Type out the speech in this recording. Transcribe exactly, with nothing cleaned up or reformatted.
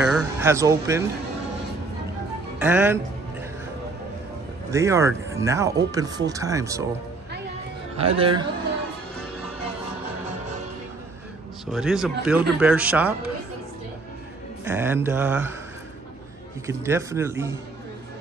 Has opened, and they are now open full time. So hi there. So it is a Build-A-Bear shop, and uh, you can definitely